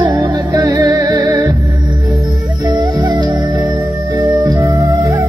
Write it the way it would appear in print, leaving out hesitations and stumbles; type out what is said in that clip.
कहे।